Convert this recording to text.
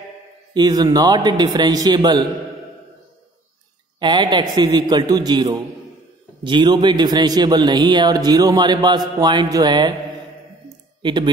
Is not differentiable at x is equal to 0, 0 पे differentiable नहीं है और 0 हमारे पास पॉइंट जो है इट।